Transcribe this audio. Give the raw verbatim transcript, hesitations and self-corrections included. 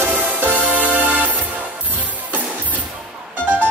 (no speech)